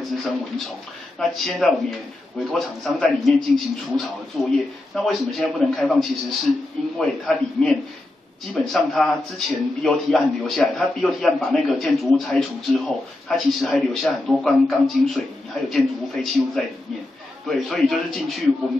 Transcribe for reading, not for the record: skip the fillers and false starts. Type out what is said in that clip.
滋生蚊虫。那现在我们也委托厂商在里面进行除草的作业。那为什么现在不能开放？其实是因为它里面基本上它之前 BOT 案留下来，它 BOT 案把那个建筑物拆除之后，它其实还留下很多钢筋水泥，还有建筑物废弃物在里面。对，所以就是进去我们。